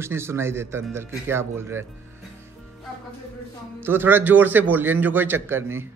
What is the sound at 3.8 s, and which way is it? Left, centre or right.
A man's voice, centre.